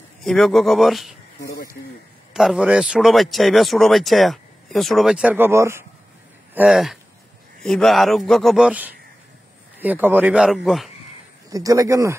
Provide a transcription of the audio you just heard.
ইবা উগ্গা কবর। তারফরে ছোড বাইচ্চা, ইবা ছোড বাইচ্চা, ইবা ছোড বাইচ্চার কবর। হ্যাঁ, ইবা আরো উগ্গা কবর। এ কবর ইবা আরো উগ্গা। দেইখতে লাইগ্গন না?